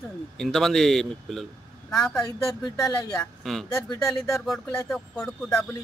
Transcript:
ఎంతమంది మీకు పిల్లలు? నాకు ఇద్దరు బిడ్డలు అయ్యా. ఇద్దరు బిడ్డలు, ఇద్దరు కొడుకులు అయితే ఒక కొడుకు డబ్బులు.